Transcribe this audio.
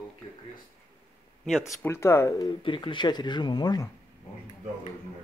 Нет, с пульта переключать режимы можно? Можно. Да.